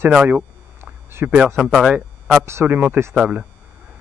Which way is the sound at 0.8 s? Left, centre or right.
Right.